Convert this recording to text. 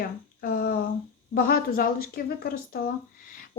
Багато залишків використала.